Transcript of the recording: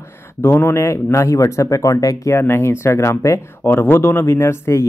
दोनों ने ना ही व्हाट्सएप पे कांटेक्ट किया ना ही इंस्टाग्राम पे, और वो दोनों विनर्स थे।